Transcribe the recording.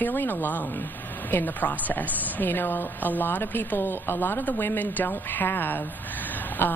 Feeling alone in the process. You know, a lot of people, a lot of the women don't have